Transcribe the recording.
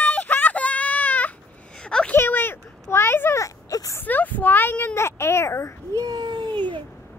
Okay, wait. Why is it? It's still flying in the air. Yay!